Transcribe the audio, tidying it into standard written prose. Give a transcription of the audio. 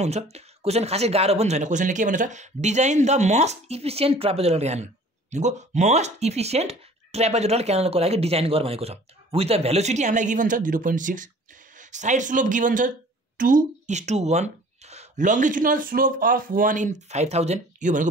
हुन्छ। क्वेसन खासै गाह्रो पनि छैन। क्वेसनले के भनेको छ? Design the most efficient trapezoidal canal भनेको मोस्ट इफिसियन्ट ट्रापेजोइडल क्यानलको लागि डिजाइन गर भनेको छ। With the velocity हामीलाई गिभन छ 0.6, side slope given छ 2:1, longitudinal slope of 1 in 5000। यो भनेको।